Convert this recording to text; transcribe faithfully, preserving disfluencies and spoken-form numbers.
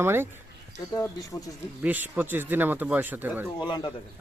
মানে এটা বিশ পঁচিশ দিন। বিশ পঁচিশ দিনের মতো বয়স হতে পারে। ওলানটা দেখেন।